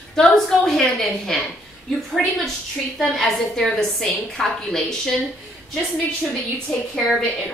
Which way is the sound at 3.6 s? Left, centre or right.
Centre.